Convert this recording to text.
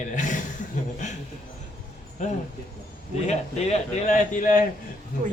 เนี่ย ตีเถอะตีเลยตีเลยตีเลย